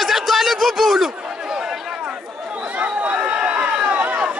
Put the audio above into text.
Siyagcwala imbumbulu.